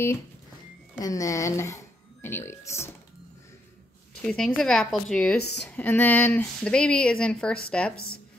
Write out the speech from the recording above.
And then mini wheats. Two things of apple juice. And then the baby is in First Steps.